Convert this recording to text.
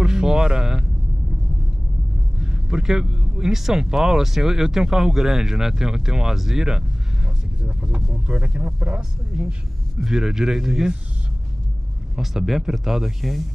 Por fora, né? Porque em São Paulo, assim, eu tenho um carro grande, né? Tem um Azera. Se você quiser fazer o contorno aqui na praça, a gente vira à direita aqui. Nossa, tá bem apertado aqui, hein?